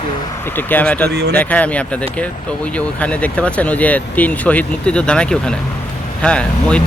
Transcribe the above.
একটু ক্যামেরাটা দেখাই আমি আপনাদেরকে। তো ওই যে ওখানে দেখতে পাচ্ছেন, ওই যে তিন শহীদ মুক্তিযোদ্ধা নাকি ওখানে, হ্যাঁ।